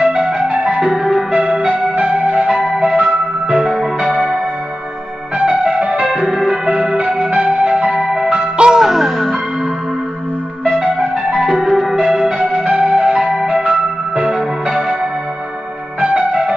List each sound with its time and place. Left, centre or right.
0.0 s music: right
0.4 s music: right
0.9 s music: centre
1.8 s music: right
2.7 s music: right
5.4 s music: right
8.1 s music: centre
8.8 s music: centre
10.7 s music: right
11.2 s music: centre
12.4 s music: right
16.0 s music: right